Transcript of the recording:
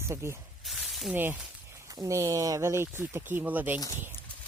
Собі. Не великий, такий молоденький.